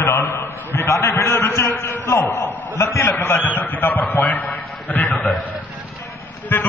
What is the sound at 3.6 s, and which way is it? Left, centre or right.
A man's voice, left.